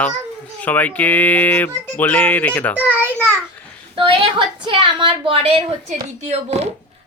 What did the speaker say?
সবাইকে বলে রেখে দাও। তো এ হচ্ছে আমার বরের হচ্ছে দ্বিতীয় বউ।